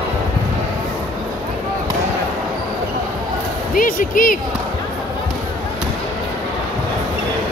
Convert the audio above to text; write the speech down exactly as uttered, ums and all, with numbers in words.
Diži kik!